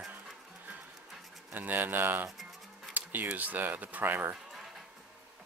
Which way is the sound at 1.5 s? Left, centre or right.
Right.